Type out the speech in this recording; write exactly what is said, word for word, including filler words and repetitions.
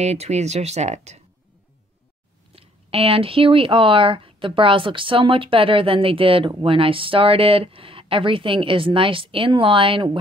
Tweezer set. And here we are. The brows look so much better than they did when I started. Everything is nice in line.